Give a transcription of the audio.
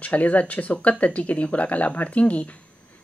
46,671 टीके दियां खुराकां लाभार्थियें गी।